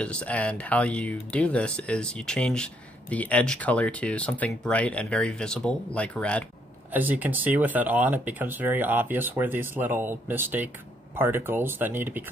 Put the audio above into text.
And how you do this is you change the edge color to something bright and very visible, like red. As you can see with that on, it becomes very obvious where these little mistake particles that need to be